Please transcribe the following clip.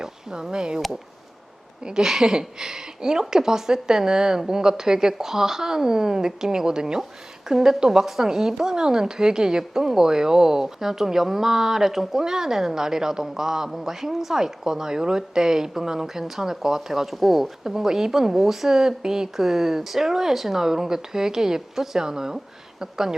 그다음에 요거. 이게 이렇게 봤을 때는 뭔가 되게 과한 느낌이거든요. 근데 또 막상 입으면 되게 예쁜 거예요. 그냥 좀 연말에 좀 꾸며야 되는 날이라던가 뭔가 행사 있거나 이럴 때 입으면 괜찮을 것 같아가지고. 근데 뭔가 입은 모습이 그 실루엣이나 이런 게 되게 예쁘지 않아요? 약간.